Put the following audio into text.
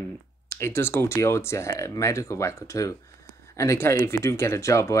It does go towards your medical record too. And if you do get a job or